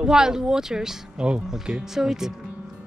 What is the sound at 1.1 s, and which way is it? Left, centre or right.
Speech, right.